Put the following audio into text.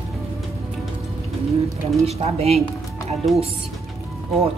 Pra mim está bem, tá doce, ótimo.